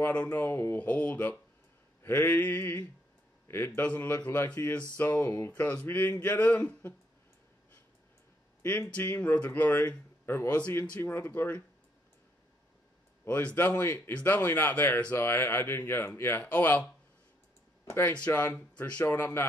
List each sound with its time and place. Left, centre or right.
0.0 s speech: left
3.8 s a man's voice: centre
4.6 s music: left
4.9 s speech: left
5.5 s speech: centre
8.9 s speech: left
13.2 s speech: centre
18.3 s music: left
18.8 s speech: left